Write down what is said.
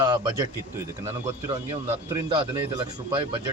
Budget ಇತ್ತು ಇದಕ್ಕೆ. ನನಗೆ ಗೊತ್ತಿರೋ ಹಂಗೆ ಒಂದು 10ರಿಂದ 15 ಲಕ್ಷ ರೂಪಾಯಿ ಬಜೆಟ್.